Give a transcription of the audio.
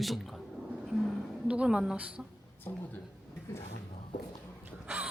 유신관. 누굴 만났어? 친구들. 댓글 잘한다.